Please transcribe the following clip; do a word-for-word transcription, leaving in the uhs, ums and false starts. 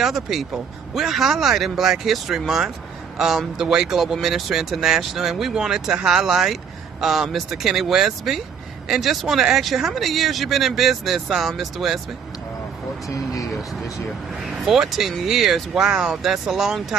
Other people. We're highlighting Black History Month, um, the Way Global Ministry International, and we wanted to highlight uh, Mister Kenny Wesby. And just want to ask you, how many years you've been in business, uh, Mister Wesby? Uh, fourteen years this year. fourteen years. Wow, that's a long time.